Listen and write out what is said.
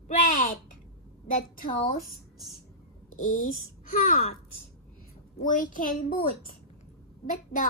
Bread. The toast is hot. We can put butter.